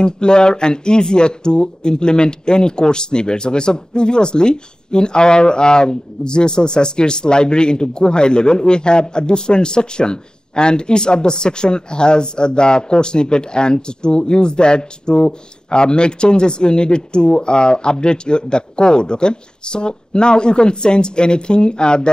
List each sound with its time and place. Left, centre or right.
0.0 s speech: left